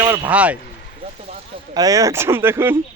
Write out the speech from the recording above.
আমার ভাই, আর এই একজন দেখুন।